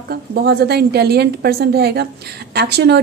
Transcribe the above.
बहुत ज़्यादा intelligent person रहेगा, एक्शन।